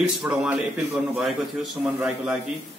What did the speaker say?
लिड्सबाट उहाँले एपिल गर्नुभएको थियो सुमन राईको लागि।